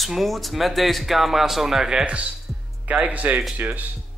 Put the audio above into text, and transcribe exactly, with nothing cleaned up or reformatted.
Smooth met deze camera zo naar rechts. Kijk eens eventjes.